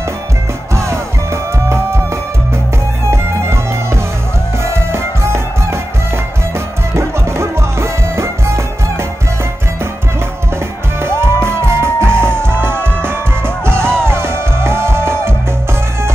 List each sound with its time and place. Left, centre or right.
0.7 s music: right
3.1 s music: right
7.0 s music: right
11.0 s music: right